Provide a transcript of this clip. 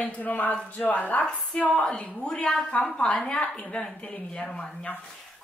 Un omaggio a Lazio, Liguria, Campania e ovviamente l'Emilia Romagna.